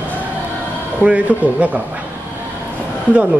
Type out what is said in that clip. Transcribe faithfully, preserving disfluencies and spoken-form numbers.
これちょっとなんか普段の。